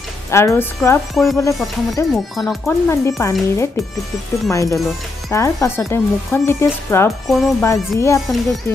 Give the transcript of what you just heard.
আৰু স্ক্ৰাব কৰিবলৈ প্ৰথমতে মুখখন অকণমান দি পানীৰে টিপ টিপ টিপ টিপ মাৰি ল'লোঁ। তাৰ পাছতে মুখখন যেতিয়া স্ক্ৰাব কৰোঁ বা যিয়ে আপোনালোকে ক্ৰীম।